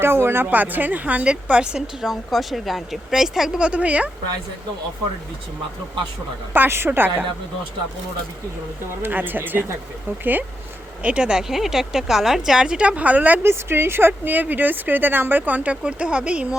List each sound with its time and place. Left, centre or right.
0.0 s a woman's voice: right; by 3.7 s centre
3.7 s speech: right
6.5 s a woman's voice: right
9.0 s a woman's voice: right
11.0 s a woman's voice: centre
13.4 s a woman's voice: right
14.1 s speech: right